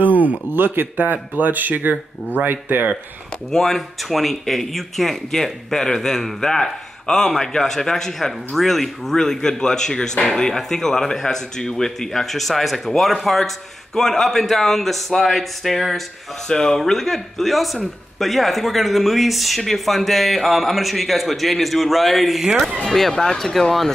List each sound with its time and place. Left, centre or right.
0.0 s speech: right
3.5 s a man's voice: centre
16.4 s a man's voice: centre